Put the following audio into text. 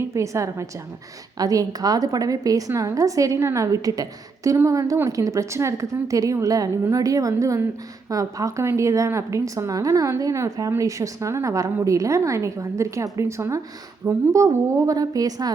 பேச ஆரம்பித்தாங்க. அது என் காது படவே பேசினாங்க. சரின்னு நான் விட்டுட்டேன். திரும்ப வந்து உனக்கு இந்த பிரச்சனை இருக்குதுன்னு தெரியும்ல, நீ முன்னாடியே வந்து பார்க்க வேண்டியது தானே அப்படின்னு சொன்னாங்க. நான் வந்து என்னோடய ஃபேமிலி இஷ்யூஸ்னால் நான் வர முடியல, நான் இன்றைக்கி வந்திருக்கேன் அப்படின்னு சொன்னால் ரொம்ப ஓவராக பேச.